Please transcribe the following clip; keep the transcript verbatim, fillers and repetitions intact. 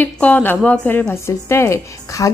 권 암호화폐를 봤을 때 가격